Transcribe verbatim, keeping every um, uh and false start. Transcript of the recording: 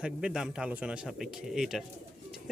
থাকবে, দামটা আলোচনা সাপেক্ষে এইটার, ঠিক।